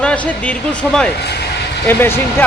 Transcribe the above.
অনায়াসে দীর্ঘ সময় এই মেশিনটা।